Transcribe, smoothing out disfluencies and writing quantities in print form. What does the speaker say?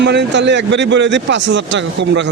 মানে তাহলে একবারই বলে দিই, 5,000 টাকা কম রাখা।